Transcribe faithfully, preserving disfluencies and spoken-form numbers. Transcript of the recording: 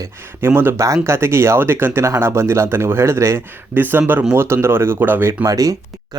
ನಿಮ್ಮೊಂದು ಬ್ಯಾಂಕ್ ಖಾತೆಗೆ ಯಾವುದೇ ಕಂತಿನ ಹಣ ಬಂದಿಲ್ಲ ಅಂತ ನೀವು ಹೇಳಿದ್ರೆ ಡಿಸೆಂಬರ್ ಮೂವತ್ತೊಂದರವರೆಗೂ ಕೂಡ ವೇಟ್ ಮಾಡಿ.